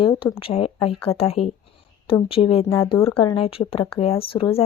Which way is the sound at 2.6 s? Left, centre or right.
Centre.